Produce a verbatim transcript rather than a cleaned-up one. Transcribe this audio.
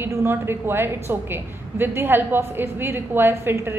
Do not require, it's okay. With the help of, if we require filter.